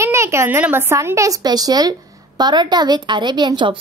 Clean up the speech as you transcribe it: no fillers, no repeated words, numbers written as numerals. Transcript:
இன்றைக்கி வந்து நம்ம Sunday special parotta with Arabian chops.